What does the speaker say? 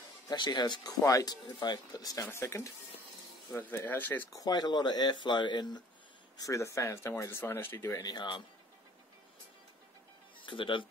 It actually has quite, if I put this down a second, it actually has quite a lot of airflow in through the fans. Don't worry, this won't actually do it any harm, because it does